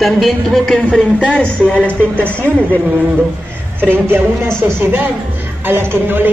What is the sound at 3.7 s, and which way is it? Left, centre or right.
Speech, right.